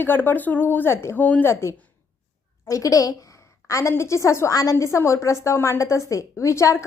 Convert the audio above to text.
गडबड सुरू होऊन जाते. इकडे आनंदीची सासू आनंदीसमोर प्रस्ताव मांडत असते. विचार.